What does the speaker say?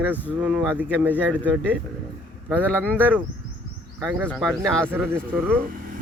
కాంగ్రెస్ అధిక మెజారిటీతోటి ప్రజలందరూ కాంగ్రెస్ పార్టీని ఆశీర్వదిస్తున్నారు.